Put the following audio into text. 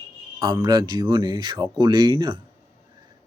আমরা জীবনে সকলেই না।